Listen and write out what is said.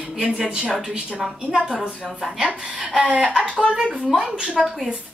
Więc ja dzisiaj oczywiście mam i na to rozwiązanie. Aczkolwiek w moim przypadku jest